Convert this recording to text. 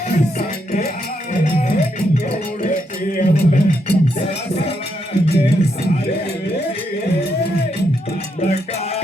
அந்த.